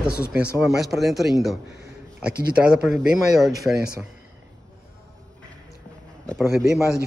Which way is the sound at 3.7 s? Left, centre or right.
Centre.